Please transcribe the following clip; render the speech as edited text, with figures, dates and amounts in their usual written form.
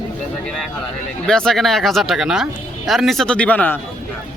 বেচা কেনা 1000 টাকা না? এর নিচে তো দিবা না।